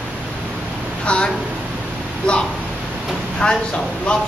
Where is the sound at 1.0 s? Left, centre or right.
Left.